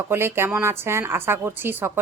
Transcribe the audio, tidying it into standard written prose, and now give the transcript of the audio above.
সকলে কেমন আছেন? আশা করছি সকলে।